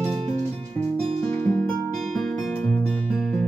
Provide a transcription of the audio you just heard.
(no speech)